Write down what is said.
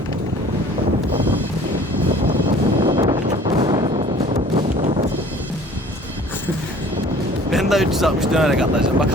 Ben de 360 dönerek atlayacağım. Bak.